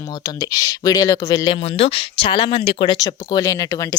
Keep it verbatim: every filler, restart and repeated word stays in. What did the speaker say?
అవుతుంది. వీడియోలోకి వెళ్ళే ముందు చాలామంది కూడా చెప్పుకోలేనటువంటి.